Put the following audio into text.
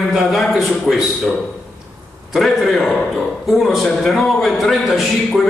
Anche su questo 338 179 35.